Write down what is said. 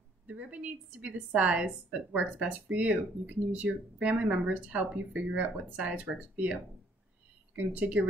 The ribbon needs to be the size that works best for you. You can use your family members to help you figure out what size works for you. You're going to take your